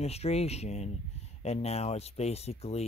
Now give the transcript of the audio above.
Administration, and now it's basically